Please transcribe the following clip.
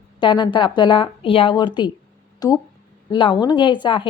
त्यानंतर आपल्याला यावरती तूप लावून घ्यायचं आहे.